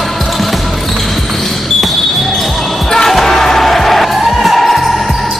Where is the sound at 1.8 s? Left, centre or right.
Centre.